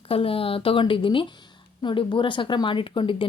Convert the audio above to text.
ತೊಗೊಂಡಿದ್ದೀನಿ. ನೋಡಿ, ಬೂರ ಸಕ್ಕರೆ ಮಾಡಿಟ್ಕೊಂಡಿದ್ದೆ.